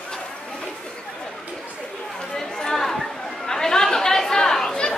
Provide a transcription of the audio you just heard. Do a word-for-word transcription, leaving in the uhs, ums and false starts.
Renato, Elsa!